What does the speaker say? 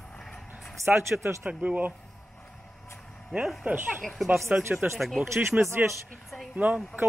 W Salcie też tak było. Nie? Też. Tak, chyba w Salcie też tak było. Chcieliśmy zjeść, no,